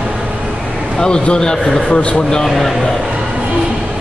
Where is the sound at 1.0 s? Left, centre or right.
Left.